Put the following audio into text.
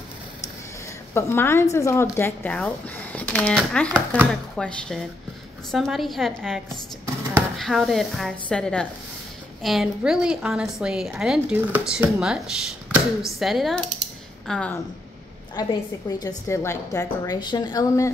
But mine's is all decked out, and I had got a question. Somebody had asked, how did I set it up? And really, honestly, I didn't do too much to set it up. I basically just did like decoration elements.